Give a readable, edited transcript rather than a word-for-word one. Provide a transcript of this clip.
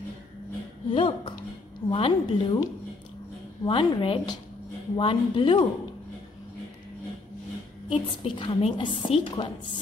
Look, one blue, one red, one blue. It's becoming a sequence.